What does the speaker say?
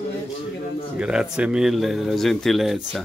Grazie mille della gentilezza.